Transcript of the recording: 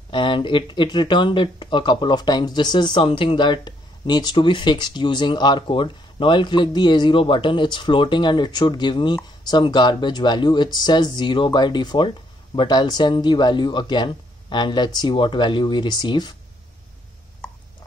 And it returned it a couple of times. This is something that needs to be fixed using our code. Now I'll click the A0 button. It's floating and it should give me some garbage value. It says 0 by default, but I'll send the value again and let's see what value we receive.